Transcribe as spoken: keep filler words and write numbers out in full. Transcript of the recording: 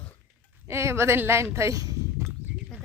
એ બધાની લાઈન થઈ.